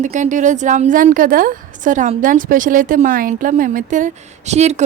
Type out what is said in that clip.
ఎందుకంటే ఈరోజు రంజాన్ కదా, సో రంజాన్ స్పెషల్ అయితే మా ఇంట్లో మేమైతే షీర్.